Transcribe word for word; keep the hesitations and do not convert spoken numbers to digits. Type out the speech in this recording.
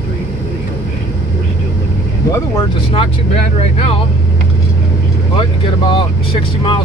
In other words, it's not too bad right now, but you get about sixty miles.